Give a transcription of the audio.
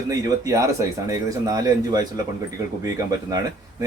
26 സൈസാണ്. ഏകദേശം 4-5 വയസ്സുള്ള പെൺകുട്ടികൾക്ക് ഉപയോഗിക്കാൻ പറ്റുന്നതാണ്.